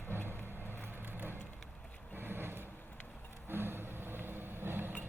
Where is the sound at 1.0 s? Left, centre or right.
Right.